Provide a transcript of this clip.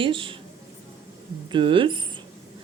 Bir düz.